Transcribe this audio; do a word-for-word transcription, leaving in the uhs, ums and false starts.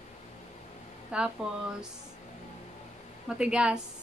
Tapos, matigas.